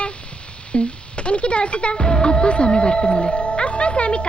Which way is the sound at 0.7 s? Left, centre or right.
Left.